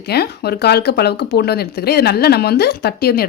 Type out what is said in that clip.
ஒரு 1/4 கப் அளவுக்கு பூண்டு வந்து எடுத்துக்கிறேன். இது நல்லா நம்ம வந்து தட்டி வந்து.